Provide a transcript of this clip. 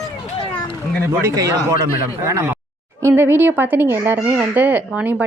முடி கையில் போட மேடம், வேணாமா? இந்த வீடியோ பார்த்து நீங்கள் எல்லாருமே வந்து வாணியம்பாடி.